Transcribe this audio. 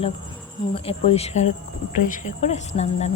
পরিষ্কার টরিষ্কার করে স্নান দান।